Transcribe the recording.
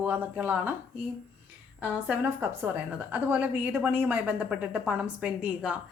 എന്നൊക്കെയുള്ളതാണ് ഈ seven of cups പറയുന്നത്. അതുപോലെ വീട് പണിയുമായി ബന്ധപ്പെട്ടിട്ട് പണം സ്പെൻഡ് ചെയ്യുക.